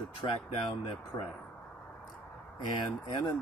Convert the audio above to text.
To track down their prey. And